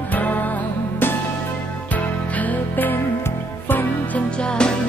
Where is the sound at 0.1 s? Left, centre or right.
Left.